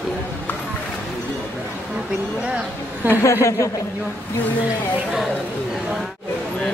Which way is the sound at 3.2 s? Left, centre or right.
Left.